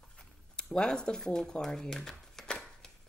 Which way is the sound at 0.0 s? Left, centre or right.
Centre.